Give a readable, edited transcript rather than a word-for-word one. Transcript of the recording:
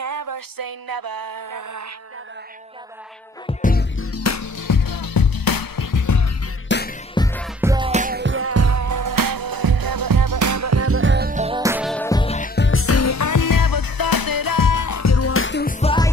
Never say never. See, I never thought that I could walk through fire.